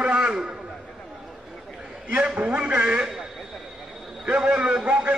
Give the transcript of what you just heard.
ये भूल गए कि वो लोगों के।